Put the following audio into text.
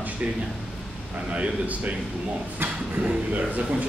4 дня. And I ended staying 2 months working there. Закончил.